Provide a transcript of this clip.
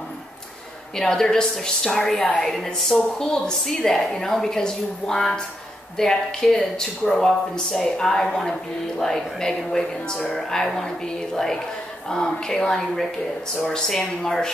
You know, they're starry-eyed, and it's so cool to see that, you know, because you want that kid to grow up and say, I want to be like Megan Wiggins, or I want to be like Keilani Ricketts or Sammy Marsh.